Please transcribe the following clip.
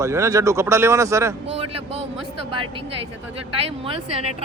બાજુ એને જડ્ડુ કપડા લેવાના સર. બહુ એટલે બહુ મસ્ત બાર ટીંગાય છે, તો જો ટાઈમ મળશે અને.